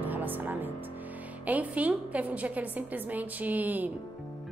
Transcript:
Do relacionamento. Enfim, teve um dia que ele simplesmente